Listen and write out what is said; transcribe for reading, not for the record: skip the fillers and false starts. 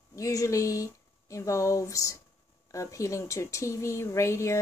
Usually involves appealing to TV, radio,